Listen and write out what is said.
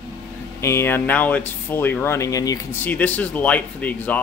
And now it's fully running, and you can see this is the light for the exhaust.